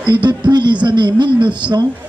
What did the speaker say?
Et depuis les années 1900,